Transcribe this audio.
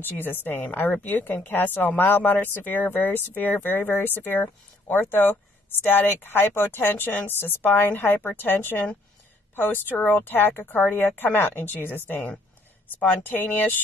Jesus' name. I rebuke and cast all mild, moderate, severe, very severe, very, very severe orthostatic hypotension, supine hypertension, postural tachycardia. Come out in Jesus' name. Spontaneous